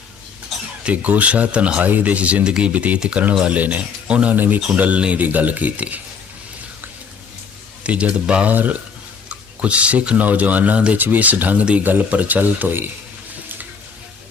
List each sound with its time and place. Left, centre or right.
0.9 s speech: right
7.9 s speech: centre
8.5 s speech: right